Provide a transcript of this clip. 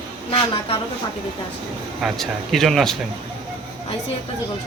না না, কারোকে ফাঁকি দিতে আসেনি। আচ্ছা, কি জন্য আসলেন? আইসি একটা জীবন।